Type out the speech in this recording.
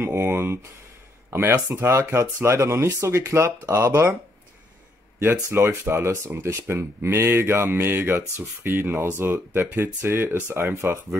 Und am ersten Tag hat es leider noch nicht so geklappt, aber jetzt läuft alles und ich bin mega, mega zufrieden. Also der PC ist einfach wirklich